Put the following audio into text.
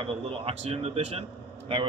A little oxygen addition. That way.